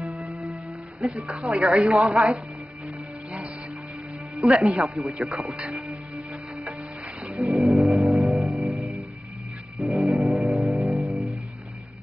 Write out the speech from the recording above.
Mrs. Collier, are you all right? Yes. Let me help you with your coat.